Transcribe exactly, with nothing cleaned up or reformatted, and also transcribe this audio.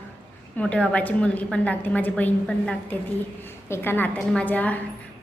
मोठ्या बाबाची मुलगी पण लागते, माझी बहीण पण लागते ती एका नात्याने माझ्या.